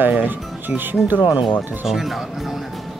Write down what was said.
아니, 지금 힘들어하는 것 같아서. 지금 나왔다 나오네.